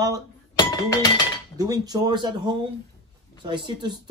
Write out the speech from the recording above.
Doing chores at home. So I see to